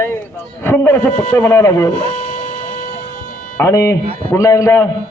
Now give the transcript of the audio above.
सुंदर असे पक्के म्हणावं लागेल. आणि पुन्हा एकदा.